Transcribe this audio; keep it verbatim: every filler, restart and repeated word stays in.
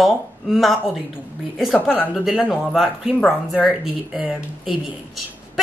Ma ho dei dubbi e sto parlando della nuova Cream Bronzer di eh, A B H.